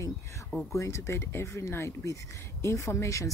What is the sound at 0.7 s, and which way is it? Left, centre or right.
Speech, left.